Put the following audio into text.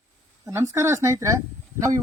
ನಮಸ್ಕಾರ ಸ್ನೇಹಿತರೆ, ನಾವು.